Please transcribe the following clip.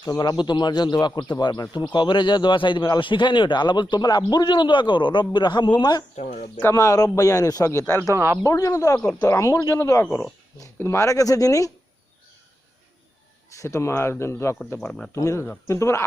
তোমার আব্বু তোমার জন্য দোয়া করতে পারবে না, তুমি কবরে যা দোয়া চাই দেবে, আল্লাহ শিখায়নি ওটা। আল্লাহ বল তোমার আব্বুর জন্য দোয়া করো, রব্বি রহাম হুমা কামা রব্বায়ানি সগীর। তাহলে তোমার আব্বুর জন্য দোয়া করো, তোমার আম্মুর জন্য দোয়া করো। কিন্তু মারা গেছে যিনি, সে তোমার জন্য দোয়া করতে পারবে না, তুমি তো দোয়া, কিন্তু তোমার।